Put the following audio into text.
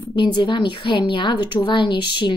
między Wami chemia, wyczuwalnie silna.